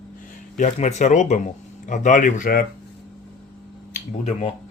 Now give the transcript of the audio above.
Як ми це робимо, а далі вже будемо.